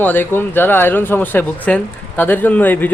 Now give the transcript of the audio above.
আলাইকুম। যারা আয়রন সমস্যায় ভুগছেন তাদের জন্য এই ভিডিও।